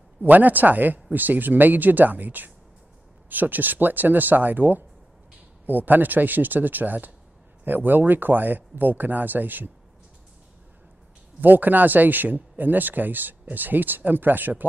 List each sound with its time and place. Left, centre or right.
0.2 s speech: right
11.4 s speech: right